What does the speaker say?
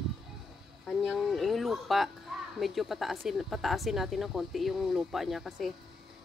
Kanyang yung lupa, medyo pataasin natin ng konti yung lupa niya kasi.